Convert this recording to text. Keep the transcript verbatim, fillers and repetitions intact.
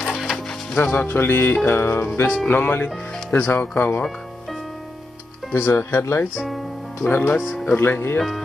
That's actually uh, base. Normally, this is how car work. These are headlights, two headlights, a relay here.